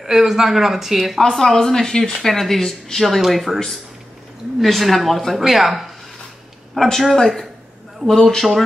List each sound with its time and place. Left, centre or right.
0.0 s speech: centre
1.3 s speech: centre
3.5 s speech: centre
4.6 s speech: centre
6.8 s speech: centre